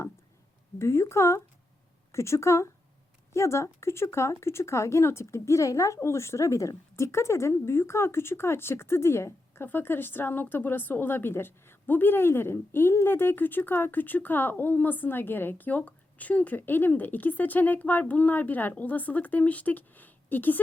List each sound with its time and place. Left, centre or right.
0.8 s a woman's voice: left